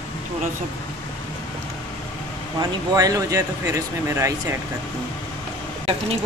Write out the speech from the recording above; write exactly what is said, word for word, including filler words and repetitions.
थोड़ा सा पानी बॉयल हो जाए तो फिर इसमें मैं राइस ऐड करती हूँ। यखनी।